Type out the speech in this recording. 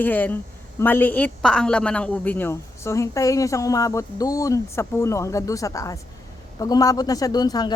Maliit pa ang laman ng ube nyo. So, hintayin nyo siyang umabot dun sa puno hanggang dun sa taas. Pag umabot na siya dun sa hanggang